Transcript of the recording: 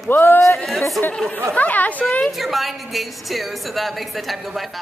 What? Hi, Ashley. Keeps your mind engaged too, so that makes the time go by fast.